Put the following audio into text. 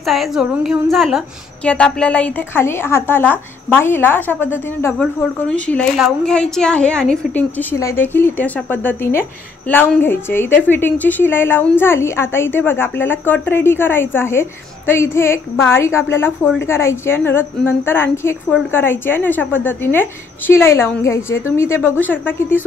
आहे. जोडून घेऊन झालं की आता आपल्याला इथे खाली हाताला बाहीला अशा पद्धतीने डबल फोल्ड करून शिलाई लावून घ्यायची आहे आणि फिटिंगची शिलाई देखील इथे अशा पद्धतीने लावून घ्यायची आहे. इथे फिटिंगची शिलाई लावून झाली. आता इथे बघा आपल्याला कट रेडी करायचा आहे. तर इथे एक बारीक आपल्याला फोल्ड करायची आहे, नंतर आणखी एक फोल्ड करायची आहे आणि अशा पद्धतीने शिलाई लावून घ्यायची आहे. तुम्ही इथे बघू शकता किती.